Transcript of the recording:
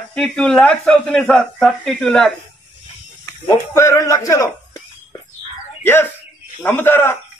32 lakhs అవుతున్నాయి sir. 32 lakhs, 32 లక్షలు. Yes, నమ్ముతారా?